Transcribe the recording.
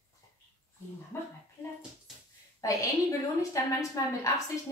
Prima, mach mal Platz. Bei Amy belohne ich dann manchmal mit Absicht.